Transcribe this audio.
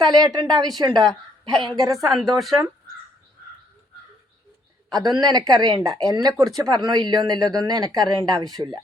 തലയാട്ടേണ്ട ആവശ്യമുണ്ടോ? ഭയങ്കര സന്തോഷം. അതൊന്നും എനക്കറിയണ്ട. എന്നെക്കുറിച്ച് പറഞ്ഞോ ഇല്ലോ എന്നുള്ളതൊന്നും എനക്കറിയേണ്ട ആവശ്യമില്ല.